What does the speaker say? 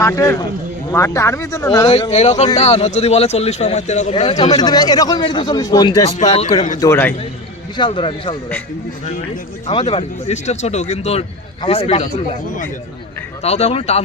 মাঠে আর্মির জন্য না। ওর ওই এরকম টান, ওর যদি বলে 40 পাক মারতে, এরকম টান 40 পাক। মেরে দেবে, এরকম মেরে দেবে 40। 50 পাক করে দৌড়াই। বিশাল দৌড়ায়, বিশাল দৌড়ায়। আমাদের বাড়ি। স্টেপ ছোট কিন্তু স্পিড আছে, তাও তো এখনো টান।